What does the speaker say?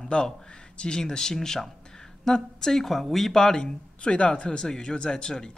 到机芯的欣赏。那这一款5180最大的特色也就在这里。